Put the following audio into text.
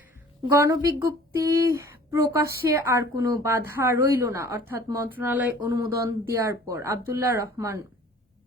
গণবিজ্ঞপ্তি প্রকাশে আর কোনো বাধা রইল না, অর্থাৎ মন্ত্রণালয় অনুমোদন দেওয়ার পর। আব্দুল্লাহ রহমান।